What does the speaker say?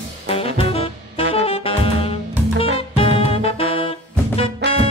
(no speech)